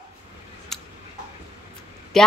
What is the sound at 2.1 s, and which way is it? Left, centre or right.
Speech, centre.